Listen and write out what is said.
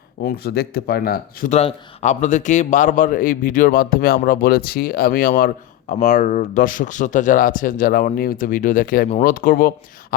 অংশ দেখতে পায় না। সুতরাং আপনাদেরকে বারবার এই ভিডিওর মাধ্যমে আমরা বলেছি, আমি আমার দর্শক শ্রোতা যারা আছেন, যারা আমার নিয়মিত ভিডিও দেখে, আমি অনুরোধ করব।